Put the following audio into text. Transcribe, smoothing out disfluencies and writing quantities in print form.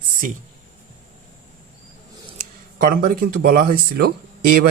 C. ক নম্বরে কিন্তু বলা হয়েছিল এ।